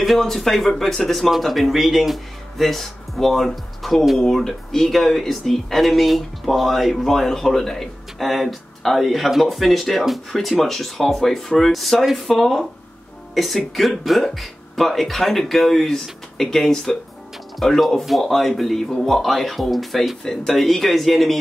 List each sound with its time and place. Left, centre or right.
0.2 s speech: centre